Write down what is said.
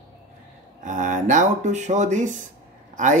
Now to show this, I